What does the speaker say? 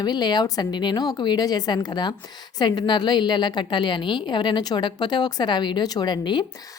Layouts అండి. నేను ఒక వీడియో చేశాను కదా, సెంటున్నరలో ఇల్లు ఎలా కట్టాలి అని. ఎవరైనా చూడకపోతే ఒకసారి ఆ వీడియో చూడండి.